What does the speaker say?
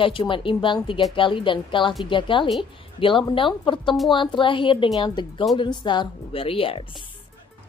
Cuma imbang 3 kali dan kalah 3 kali dalam 6 pertemuan terakhir dengan The Golden Star Warriors.